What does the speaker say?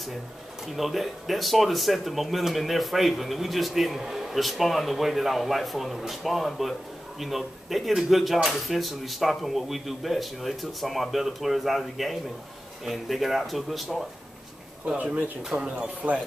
And, you know, that sort of set the momentum in their favor. And we just didn't respond the way that I would like for them to respond. But, you know, they did a good job defensively stopping what we do best. You know, they took some of our better players out of the game, and they got out to a good start. Coach, you mentioned coming out flat.